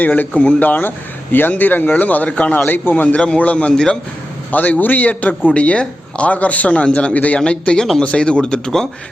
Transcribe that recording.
உண்டான யந்திரங்களும் அதற்கான அழைப்பு மந்திரம், மூல மந்திரம், அதை உரியேற்றக்கூடிய ஆகர்ஷண அஞ்சனம், இதை அனைத்தையும் நம்ம செய்து கொடுத்துட்ருக்கோம்.